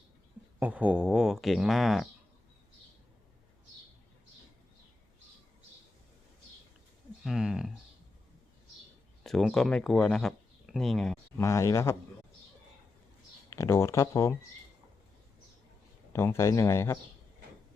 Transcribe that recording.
โอ้โห เก่งมาก สูงก็ไม่กลัวนะครับ นี่ไง มาอีกแล้วครับ กระโดดครับผม สงสัยเหนื่อยครับ